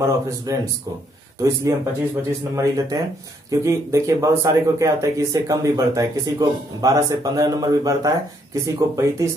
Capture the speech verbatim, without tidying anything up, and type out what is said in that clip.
Of students को, तो इसलिए हम पच्चीस पच्चीस नंबर ही लेते हैं। क्योंकि देखिए बहुत सारे को क्या होता है कि इससे कम भी बढ़ता है, किसी को बारह से पंद्रह नंबर भी बढ़ता है, किसी को पैंतीस।